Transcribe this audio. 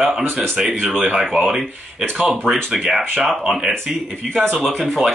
I'm just gonna say it, these are really high quality. It's called Bridge the Gap Shop on Etsy. If you guys are looking for like